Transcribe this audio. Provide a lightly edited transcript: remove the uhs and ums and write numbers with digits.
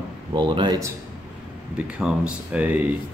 Roll an 8, becomes a